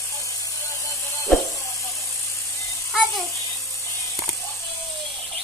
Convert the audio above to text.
Hadi.